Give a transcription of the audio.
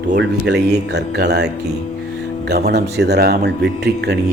தோல்விகளையே கற்களாக்கி கவனம் சிதறாமல் வெற்றி கனியை.